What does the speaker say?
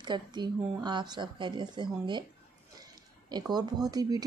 करती हूँ आप सब खैरियत से होंगे। एक और बहुत ही ब्यूटीफुल।